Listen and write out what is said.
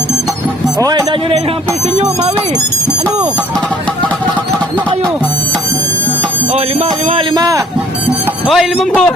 Okay, dahil nyo rin ang piso nyo, Maui. Ano? Ano kayo? Oh, lima, lima, lima. Oy, lima mo.